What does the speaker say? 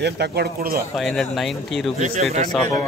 590 rupees rate Saaho.